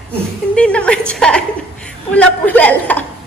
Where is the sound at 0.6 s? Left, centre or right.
Centre.